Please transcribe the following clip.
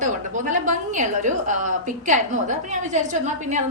കൊണ്ടപ്പോൾ നല്ല ഭംഗിയുള്ളൊരു പിക്കായിരുന്നു അത്. അപ്പോൾ ഞാൻ വിചാരിച്ചു എന്നാൽ പിന്നെ അത്.